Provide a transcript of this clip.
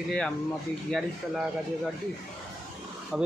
इसलिए हम अभी गैरेज पे लगा दिया गाड़ी। अभी।